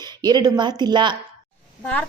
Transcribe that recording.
ಎರಡು ಮಾತಿಲ್ಲ.